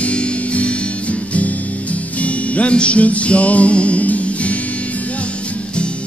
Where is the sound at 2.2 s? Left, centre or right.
Left.